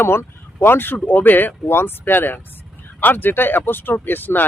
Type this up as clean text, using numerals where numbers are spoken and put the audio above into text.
যেমন, "One should obey one's parents." আর যেটা অ্যাপোস্ট্রফ S নাই।